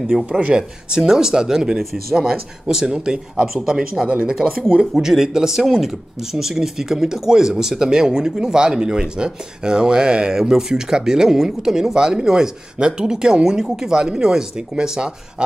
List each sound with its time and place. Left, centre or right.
0.3 s speech: right
0.6 s speech: centre
4.1 s speech: right
4.9 s speech: centre